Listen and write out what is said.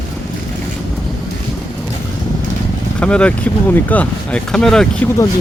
카메라 켜고 보니까, 아니, 카메라 켜고 던지니까.